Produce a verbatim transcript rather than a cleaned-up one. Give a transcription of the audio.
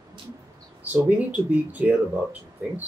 So we need to be clear about two things.